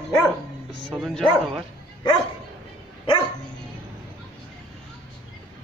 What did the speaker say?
Salıncağı da var.